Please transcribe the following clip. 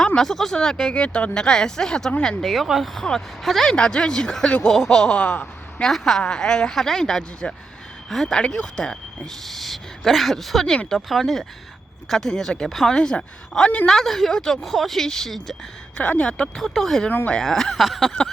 아, 마스크 쓰다 이게 또 내가 S 화장을 했는데 요거 화장이 다 지워져가지고 야, 화장이 다 지져. 아, 딸기 같다. 그래가지고 손님이 또 파운에서 같은 녀석이 파운에서 언니 나도 요좀 코시 진짜. 그래 언니가 또 톡톡 해주는 거야.